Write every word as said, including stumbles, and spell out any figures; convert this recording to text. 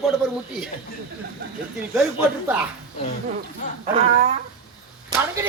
போட்ட பாரு முட்டி. எத்தனை பேருக்கு போட்டிருப்பா? வணக்கடி.